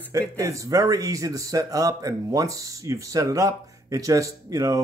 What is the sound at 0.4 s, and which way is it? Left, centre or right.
Speech, right.